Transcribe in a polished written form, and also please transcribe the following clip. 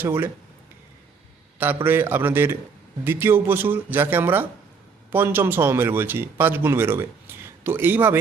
বলে। তারপরে আপনাদের দ্বিতীয় উপসুর, যাকে আমরা পঞ্চম সমমেল বলছি, 5 গুণ বেরোবে। তো এইভাবে।